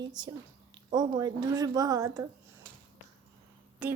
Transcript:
Ого, дуже багато.